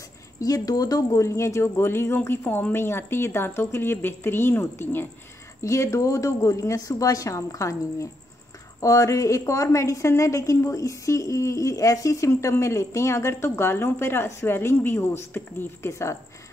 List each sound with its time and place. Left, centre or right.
0.4 s a woman's voice: left
5.6 s a woman's voice: left
15.9 s a woman's voice: left